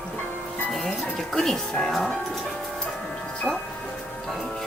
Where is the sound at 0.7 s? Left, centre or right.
Centre.